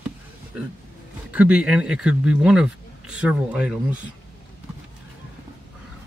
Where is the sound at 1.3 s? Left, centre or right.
Centre.